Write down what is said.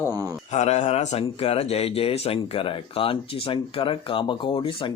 Hara Hara Sankara Jaya Jaya Sankara, Kanchi Sankara Kamakoti Sankara.